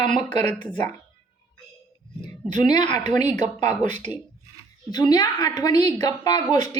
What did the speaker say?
कामं करत जा. जुन्या आठवणी, गप्पा गोष्टी, जुन्या आठवणी, गप्पा गोष्टी.